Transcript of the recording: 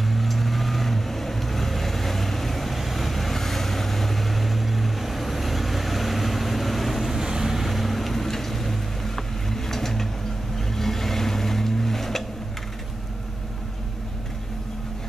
(no speech)